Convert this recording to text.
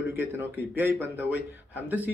ولګېد نو کوي، بیا یې بندوئ. همداسې.